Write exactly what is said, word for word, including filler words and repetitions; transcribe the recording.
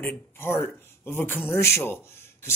Part of a commercial.